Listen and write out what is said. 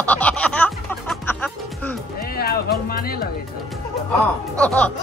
ए, आब हनुमाने लगै छ। हाँ।